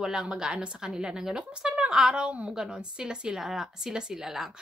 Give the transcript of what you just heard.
Walang mag-aano sa kanila ng gano'n. Kumusta naman ang araw mo, gano'n. Sila-sila, sila-sila lang.